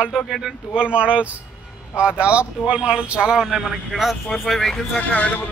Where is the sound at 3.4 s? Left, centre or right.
Centre.